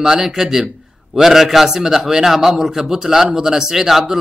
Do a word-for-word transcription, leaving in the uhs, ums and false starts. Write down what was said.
Maalin kadib weerarkaasi, madaxweynaha maamulka Puntland, Mudane Siciid Cabdulla.